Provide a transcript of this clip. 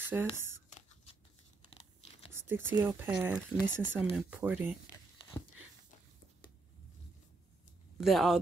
Success. Stick to your path. Missing something important. That all.